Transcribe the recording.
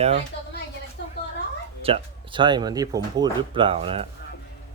ว จะใช่เหมือนที่ผมพูดหรือเปล่านะ